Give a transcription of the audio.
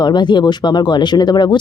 বাঁধিয়ে বসবো। আমার গলা শুনে তোমরা।